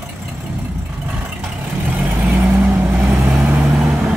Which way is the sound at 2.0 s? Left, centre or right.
Right.